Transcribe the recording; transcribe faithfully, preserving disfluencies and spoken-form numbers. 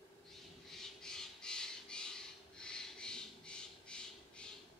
(no speech)